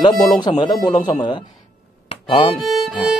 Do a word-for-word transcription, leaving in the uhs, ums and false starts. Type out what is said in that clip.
เริ่มบนลงเสมอเริ่มบนลงเสมอ พร้อมอ่า